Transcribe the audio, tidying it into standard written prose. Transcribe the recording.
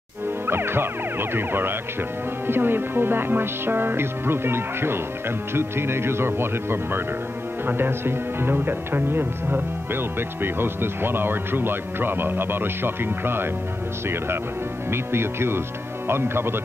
A cop looking for action. He told me to pull back my shirt. Is brutally killed, and two teenagers are wanted for murder. My dad said, you know we got to turn you in, son. Bill Bixby hosts this one-hour true-life drama about a shocking crime. See it happen. Meet the accused. Uncover the